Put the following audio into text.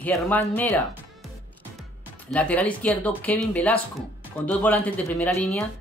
Germán Mera. Lateral izquierdo, Kevin Velasco, con dos volantes de primera línea,